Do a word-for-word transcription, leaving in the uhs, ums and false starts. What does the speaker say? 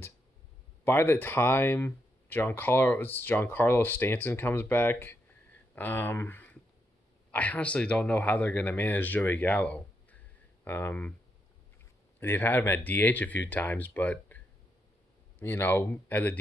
By the time Giancarlo, Giancarlo Stanton comes back, um, I honestly don't know how they're gonna manage Joey Gallo. Um, they've had him at D H a few times, but, you know, as a